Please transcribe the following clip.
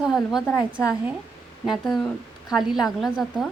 हलवत राहायचं आहे, नाहीतर खाली लागलं जातं.